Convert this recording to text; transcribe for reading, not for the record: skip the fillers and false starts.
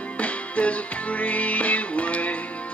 There's a freeway.